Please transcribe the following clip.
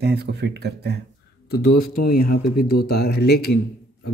हैं, इसको फिट करते हैं। तो दोस्तों यहाँ पे भी दो तार है, लेकिन।